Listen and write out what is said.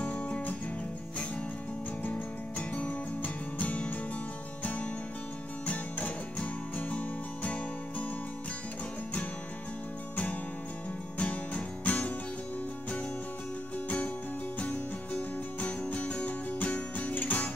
(no speech)